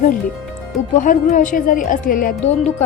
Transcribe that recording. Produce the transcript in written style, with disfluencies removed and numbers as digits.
घडली. उपहारगृहाशेजारी असलेल्या दोन दुकान.